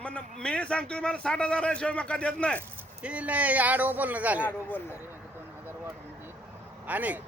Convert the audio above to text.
मी सांगतोय मला 60,000 शिवाय मका देत नाही. हे लय आडवं बोलणं झालं. 2000 वाढवून दे. आणि.